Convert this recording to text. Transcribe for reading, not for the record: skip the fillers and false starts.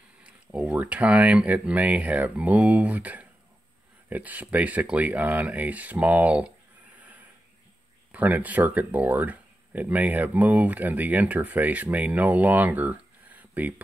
Over time, it may have moved. It's basically on a small printed circuit board. It may have moved and the interface may no longer be